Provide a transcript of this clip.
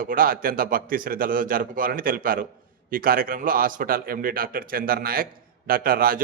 కూడా అత్యంత భక్తి శ్రద్ధలతో జరుపుకోవాలని తెలిపారు. ఈ కార్యక్రమంలో hospital MD doctor Chander Naik, doctor Raju.